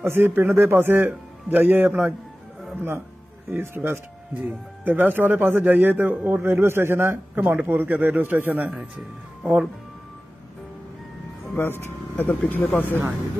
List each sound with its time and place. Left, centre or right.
0.0 s speech: right
3.4 s a man's voice: right
4.3 s speech: right
6.4 s a man's voice: right
9.4 s speech: centre
11.5 s speech: left